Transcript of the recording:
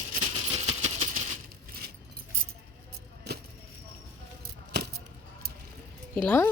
ఇలా.